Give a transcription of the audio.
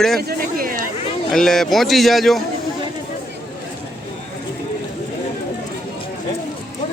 એટલે પહોંચી જાજો.